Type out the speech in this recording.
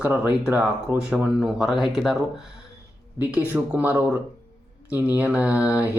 ರೈತರ ಆಕ್ರೋಶವನ್ನು ಹೊರಗೆ ಹಾಕಿದಾರು. ಡಿ.ಕೆ. ಶಿವಕುಮಾರ್ ಅವರು ಇನ್ನೇನು.